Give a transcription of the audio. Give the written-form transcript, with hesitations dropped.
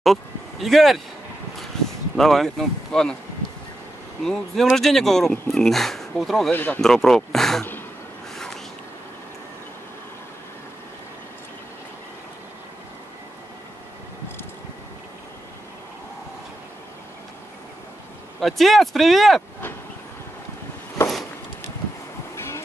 Игорь! Давай. Игорь, ну ладно. Ну, с днем рождения, GoRope. GoPro, да, или как? Дроп-роп. Отец, привет!